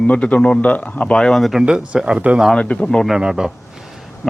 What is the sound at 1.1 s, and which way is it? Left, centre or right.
Speech, centre.